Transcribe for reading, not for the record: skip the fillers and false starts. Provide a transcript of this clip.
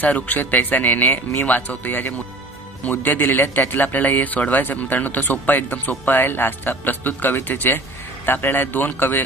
वृक्ष तैसा नेणे मी वाचवतो. या जे मुद्दे दिलेले आहेत त्यातील आपल्याला हे सोडवायचं मित्रांनो. तर सोपं, एकदम सोपं आहे. लास्ट प्रस्तुत कवितेचे तर आपल्याला दोन.